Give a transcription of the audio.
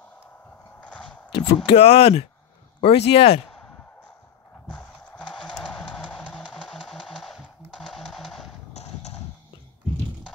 For God! Where is he at?